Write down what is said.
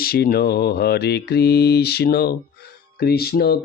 Krishna Hare Krishna Krishna.